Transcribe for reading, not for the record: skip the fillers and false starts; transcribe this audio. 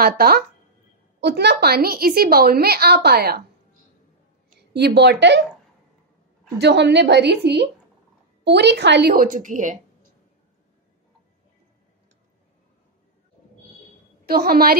आता उतना पानी इसी बाउल में आ पाया। ये बॉटल जो हमने भरी थी पूरी खाली हो चुकी है। तो हमारी।